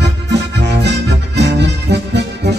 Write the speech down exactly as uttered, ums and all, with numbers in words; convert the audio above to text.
(no speech)